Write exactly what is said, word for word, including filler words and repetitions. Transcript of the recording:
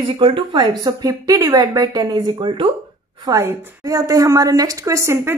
Is equal to five. So fifty divide by ten is equal to five. अभी आते हैं हमारे next question पे।